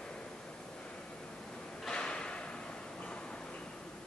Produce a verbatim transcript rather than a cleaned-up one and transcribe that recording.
(no speech)